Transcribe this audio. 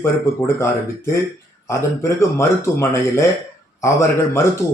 பருப்பு கொடுக்க ஆரம்பித்து அதன் பிறகு மருத்துவமனையில் அவர்கள் மருத்துவ.